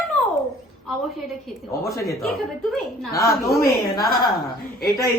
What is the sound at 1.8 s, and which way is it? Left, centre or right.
A woman's voice, centre.